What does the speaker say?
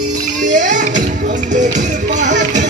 अंबे कृपा.